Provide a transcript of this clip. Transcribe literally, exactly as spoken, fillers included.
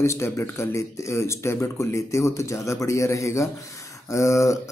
इस टैबलेट का लेते इस टैबलेट को लेते हो तो ज़्यादा बढ़िया रहेगा।